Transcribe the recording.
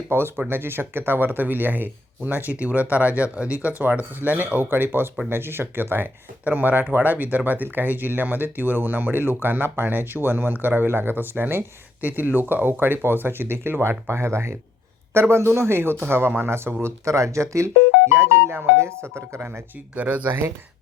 पाऊस पडण्याची शक्यता वर्तविली आहे. उन्हाची तीव्रता राज्यात अधिकच वाढत असल्याने अवकाळी पाऊस पडण्याची शक्यता आहे. तर मराठवाडा, विदर्भातील काही जिल्ह्यामध्ये तीव्र उन्हामुळे लोकांना पाण्याची वणवण करावी लागत असल्याने तेथील लोक अवकाळी पावसाची देखील वाट पाहत आहेत. तर बंधूंनो, हे होतं हवामानाचं वृत्त. राज्यातील या जिल्ह्यामध्ये सतर्क राहण्याची गरज आहे.